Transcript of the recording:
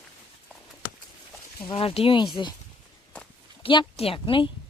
વાઢ્યું છે ક્યાંક ક્યાંક નહીં.